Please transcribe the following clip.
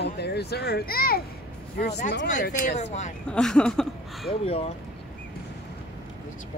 There's Earth. You're Oh, that's my favorite one. There we are. It's